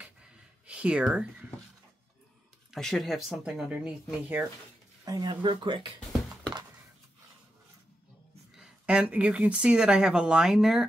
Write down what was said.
here. I should have something underneath me here. Hang on real quick. And you can see that I have a line there.